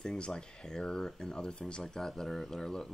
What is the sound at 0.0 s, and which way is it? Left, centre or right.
Speech, centre.